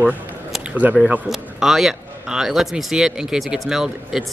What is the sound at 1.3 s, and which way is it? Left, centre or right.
A man's voice, centre.